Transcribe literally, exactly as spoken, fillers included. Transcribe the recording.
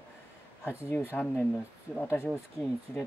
はちじゅうさんねんの私をスキーに連れ